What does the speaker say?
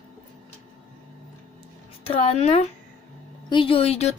Странно. Видео идет.